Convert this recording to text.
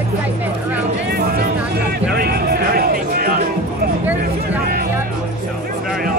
Excitement around this matchup. Very, very patriotic. Very patriotic, yeah. So it's very